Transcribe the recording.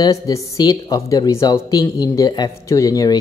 The seed of the resulting in the F2 generation.